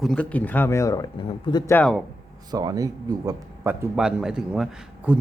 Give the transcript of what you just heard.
คุณก็กินข้าวไม่อร่อยนะครับพุทธเจ้าสอนให้อยู่กับปัจจุบันหมายถึงว่าคุณ